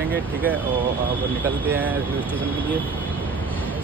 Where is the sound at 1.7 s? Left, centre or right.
Centre.